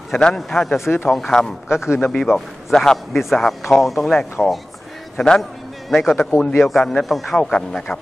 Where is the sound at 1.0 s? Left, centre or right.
Centre.